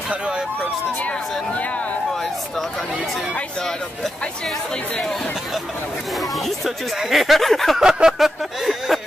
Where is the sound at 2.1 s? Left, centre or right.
Centre.